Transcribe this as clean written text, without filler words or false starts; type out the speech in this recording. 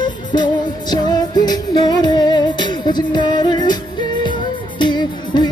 감동적인 노래 오직 너를 웃게 하기.